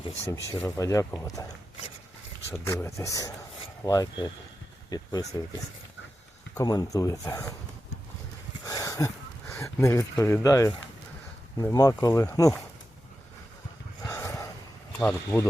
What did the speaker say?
Всім щиро подякувати, що дивитесь, лайкаєте, підписуєтесь, коментуєте. Не відповідаю, нема коли. Ну, ладно, буду.